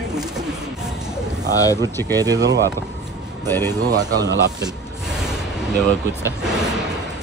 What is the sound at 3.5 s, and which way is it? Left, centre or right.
Speech, centre.